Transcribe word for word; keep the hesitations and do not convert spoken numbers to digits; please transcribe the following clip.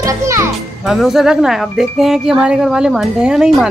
रखना है। हमें उसे रखना है। अब देखते हैं कि हमारे घर वाले मानते हैं या नहीं मानते।